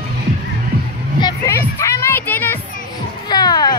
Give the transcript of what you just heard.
The first time I did the